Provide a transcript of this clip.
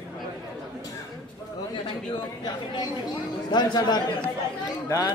Okay, thank you. Done sir, done. Done.